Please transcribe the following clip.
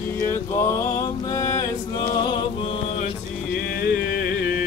Ție, Doamne, slavă Ție!